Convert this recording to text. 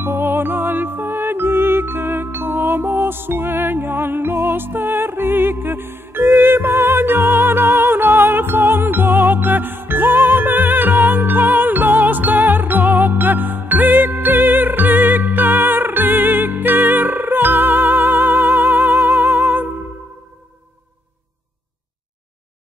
Con alfeñique como sueñan los de Rique, y mañana un alfondoque comerán con los de Roque. Riqui, rique, riqui, ran.